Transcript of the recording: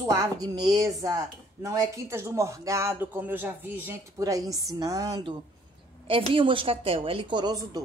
Suave de mesa, não é Quintas do Morgado, como eu já vi gente por aí ensinando. É vinho moscatel, é licoroso doce.